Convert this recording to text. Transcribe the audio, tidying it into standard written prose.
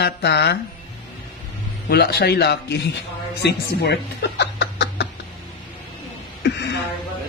Ata, wala siya'y lucky since birth.